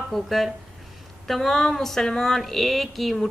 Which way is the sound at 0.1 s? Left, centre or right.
Centre.